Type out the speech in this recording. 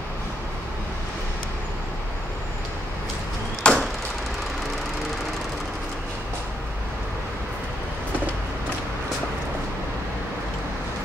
(no speech)